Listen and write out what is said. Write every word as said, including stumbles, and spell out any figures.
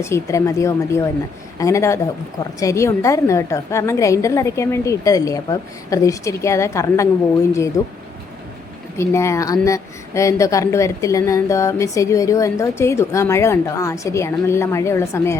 ഇത്രയും മതിയോ മതിയോ എന്ന്. അങ്ങനെ ദാ ദാ കുറച്ചരി ഉണ്ടായിരുന്നു കേട്ടോ. കാരണം ഗ്രൈൻഡറിൽ അരയ്ക്കാൻ വേണ്ടി ഇട്ടതല്ലേ. അപ്പം പ്രതീക്ഷിച്ചിരിക്കാതെ കറണ്ട് അങ്ങ് പോവുകയും ചെയ്തു. പിന്നെ അന്ന് എന്തോ കറണ്ട് വരത്തില്ലെന്ന് എന്തോ മെസ്സേജ് വരുമോ എന്തോ ചെയ്തു. ആ മഴ കണ്ടോ? ആ ശരിയാണ്, നല്ല മഴയുള്ള സമയമായിരുന്നു.